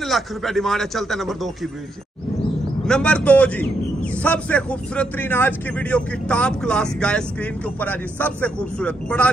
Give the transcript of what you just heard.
लाख रुपया डिमांड है। चलते हैं नंबर 2 की ब्रीड। नंबर 2 जी, सबसे खूबसूरत तरीन आज की वीडियो की टॉप क्लास गाय स्क्रीन के ऊपर है जी। सबसे खूबसूरत, बड़ा।